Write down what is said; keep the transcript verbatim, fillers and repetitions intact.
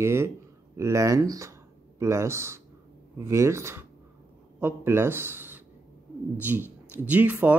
ये length plus width और plus G, G for.